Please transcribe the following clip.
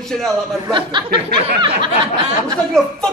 Chanel out my rectum. Looks like you're a fucking.